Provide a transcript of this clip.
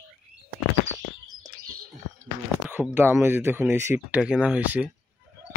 খুব দাম। এই যে দেখুন এই ছিপটা কেনা হয়েছে।